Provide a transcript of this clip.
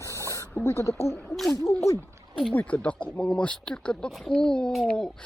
Ugoy kadako, ugoy, ugoy. Ugoy kadako mga master, kadako.